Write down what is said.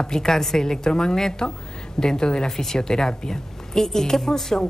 Aplicarse electromagneto dentro de la fisioterapia. ¿Y qué función?